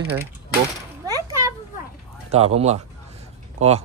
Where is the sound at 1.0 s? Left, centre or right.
Centre.